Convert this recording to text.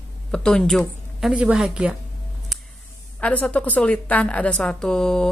Petunjuk, energi bahagia. Ada satu kesulitan, ada suatu